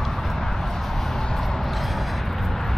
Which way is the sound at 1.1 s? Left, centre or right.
Centre.